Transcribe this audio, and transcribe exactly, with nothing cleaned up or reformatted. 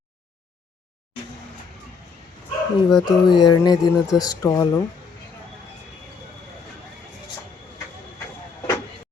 ಇವತ್ತು ಎರಡನೇ ದಿನದ ಸ್ಟಾಲು.